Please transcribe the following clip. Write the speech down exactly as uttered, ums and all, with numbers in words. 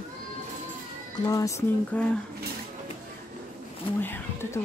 Классненькая. Ой, вот это.